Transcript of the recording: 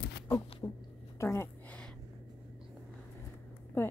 Oh, darn it. But